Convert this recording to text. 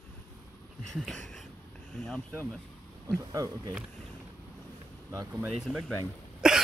Ben je aan het filmen? Oh, oké. Welkom bij deze mukbang.